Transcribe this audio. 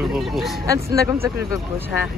الببوش. نتسناكم تاكلوا الببوش. ها.